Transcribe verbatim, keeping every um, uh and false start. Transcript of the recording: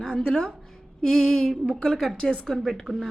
అందులో ఈ ముక్కలు కట్ చేసుకొని పెట్టుకున్న.